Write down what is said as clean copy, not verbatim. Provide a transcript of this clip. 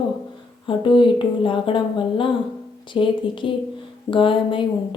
అటు ఇటు లాగడం వల్ల చేతికి గాయమై ఉంటుంది.